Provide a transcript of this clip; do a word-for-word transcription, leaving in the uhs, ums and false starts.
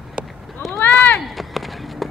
One.